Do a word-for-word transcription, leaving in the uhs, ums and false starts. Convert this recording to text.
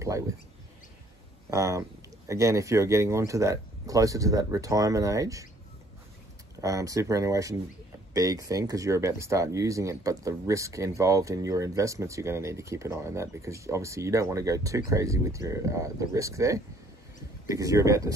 Play with. Um, again, if you're getting onto that, closer to that retirement age, um, superannuation, a big thing, because you're about to start using it, but the risk involved in your investments, you're gonna need to keep an eye on that, because obviously you don't wanna go too crazy with your, uh, the risk there, because you're about to